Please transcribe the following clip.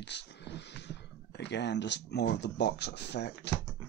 Again, just more of the box effect.